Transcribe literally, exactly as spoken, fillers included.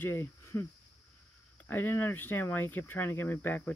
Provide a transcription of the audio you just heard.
J. I didn't understand why he kept trying to get me back with.